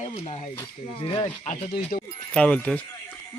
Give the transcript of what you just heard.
आता तू इथं. काय बोलतोस?